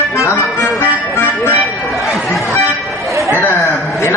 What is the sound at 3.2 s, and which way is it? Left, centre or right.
Chatter, right.